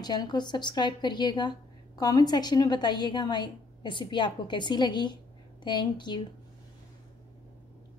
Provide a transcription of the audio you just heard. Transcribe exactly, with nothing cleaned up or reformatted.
Channel को subscribe करिएगा, comment section में बताइएगा हमारी रेसिपी आपको कैसी लगी। Thank you.